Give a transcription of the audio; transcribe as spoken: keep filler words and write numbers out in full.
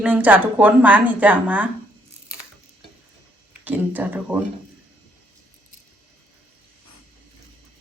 หนึ่งจ้ะทุกคนมานี่จ้ะมา กินจ้ะทุกคน